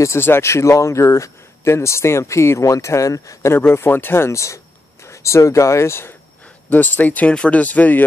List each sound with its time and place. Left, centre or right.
0.0 s speech: left
3.5 s speech: left
6.7 s speech: left